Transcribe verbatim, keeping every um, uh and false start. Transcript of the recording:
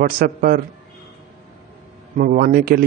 WhatsApp पर मंगवाने के लिए।